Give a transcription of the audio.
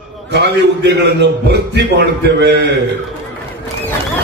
ಖಾಲಿ ಹುದ್ದೆಗಳನ್ನು ಭರ್ತಿ ಮಾಡುತ್ತೇವೆ.